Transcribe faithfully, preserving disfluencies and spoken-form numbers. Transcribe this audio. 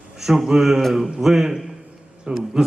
Щоб ви в